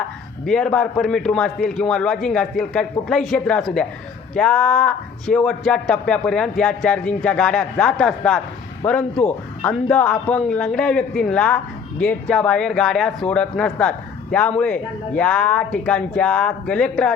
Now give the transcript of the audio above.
Beer bar permit room असतील किंवा lodging असतील, काय कुठलाही क्षेत्र असू द्या, त्या शेवटच्या टप्प्यापर्यंत या चार्जिंगच्या गाड्या जात असतात. परंतु अंध, अपंग, लंगड्या व्यक्तींना गेटच्या बाहेर गाड्या सोडत नसतात. त्यामुळे या ठिकाणच्या कलेक्टर.